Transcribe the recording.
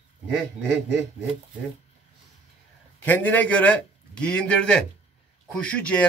Ne? Kendine göre giyindirdi. Kuşu.